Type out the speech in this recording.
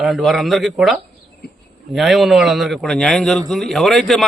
అలాంటి వారందరికీ కూడా న్యాయం ఉన్న వాళ్ళందరికీ కూడా న్యాయం జరుగుతుంది. ఎవరైతే